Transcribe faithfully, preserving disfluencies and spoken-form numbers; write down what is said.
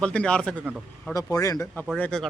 അമ്പലത്തിന്റെ ആർച്ചൊക്കെ കണ്ടോ? അവിടെ പുഴയുണ്ട്. ആ പുഴയൊക്കെ.